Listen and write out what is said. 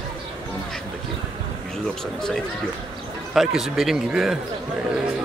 Bunun dışındaki %90 insan etkiliyor. Herkesin benim gibi.